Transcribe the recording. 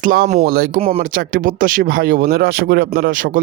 আসসালামু আলাইকুম আমার চাকরি প্রত্যাশী ভাই ও বোনেরা, আশা করি আপনারা সকলে।